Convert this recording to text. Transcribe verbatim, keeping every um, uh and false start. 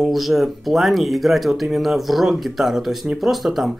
Уже плане играть вот именно в рок-гитару, то есть не просто там.